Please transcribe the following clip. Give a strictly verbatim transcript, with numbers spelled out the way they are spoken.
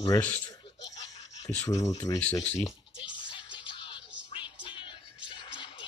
Wrist can swivel three sixty.